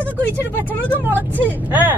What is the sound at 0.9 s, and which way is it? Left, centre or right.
Speech, right.